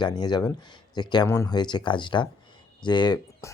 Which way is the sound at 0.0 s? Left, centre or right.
Centre.